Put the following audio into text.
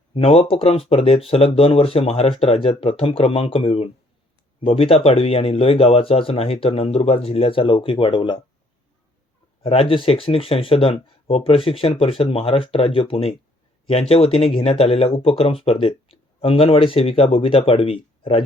नवोपक्रम स्पर्धेत सलग 2 वर्षे महाराष्ट्र राज्यात प्रथम क्रमांक मिळवून बबिता पाडवी यांनी लोय गावाचाच नाही तर नंदुरबार जिल्ह्याचा लौकिक वाढवला. राज्य शैक्षणिक संशोधन व प्रशिक्षण परिषद, महाराष्ट्र राज्य, पुणे यांच्या वतीने घेण्यात आलेल्या उपक्रम स्पर्धेत अंगणवाडी सेविका बबिता पाडवी राज्य.